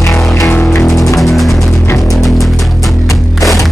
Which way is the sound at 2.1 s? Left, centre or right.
Centre.